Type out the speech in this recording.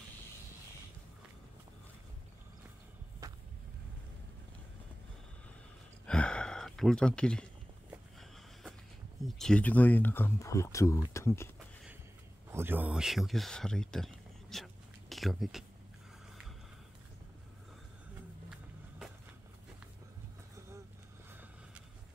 돌담길이 이 제주도에는 가면 보석듯한 게 어디 여기서 살아있다니 참 기가 막혀.